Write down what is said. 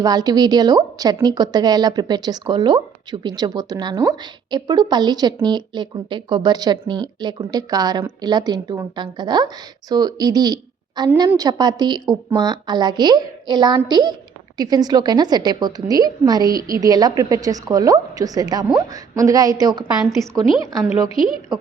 ఇవాల్టి వీడియోలో చట్నీ కొత్తగా ఎలా ప్రిపేర్ చేసుకోవాలో చూపించబోతున్నాను. ఎప్పుడు పల్లీ చట్నీ లేకుంటే కొబ్బరి చట్నీ లేకుంటే కారం ఇలా తింటూ ఉంటాం కదా. సో ఇది అన్నం, చపాతీ, ఉప్మా అలాగే ఎలాంటి టిఫిన్స్లోకైనా సెట్ అయిపోతుంది. మరి ఇది ఎలా ప్రిపేర్ చేసుకోవాలో చూసేద్దాము. ముందుగా అయితే ఒక ప్యాన్ తీసుకొని అందులోకి